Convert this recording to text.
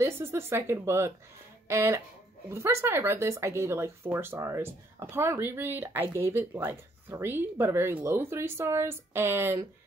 This is the second book, and the first time I read this, I gave it like 4 stars. Upon reread, I gave it like 3, but a very low 3 stars. And